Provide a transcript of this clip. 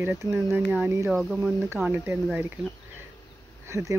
ഉയരത്തിൽ നിന്ന് ഞാനീ ലോകമൊന്ന് കാണട്ടെ എന്നതായിരിക്കണം. ഹൃദയം.